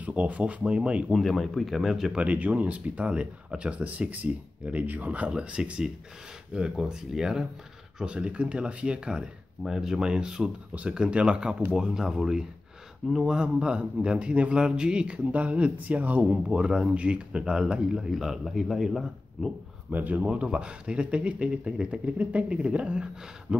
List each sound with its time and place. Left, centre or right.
0.0 s a man's voice: right
1.1 s speech: centre
2.1 s a man's voice: right
5.3 s a man's voice: centre
8.0 s a man's voice: right
10.7 s a man's voice: right; by 19.5 s centre
19.9 s speech: right
20.2 s a man's voice: right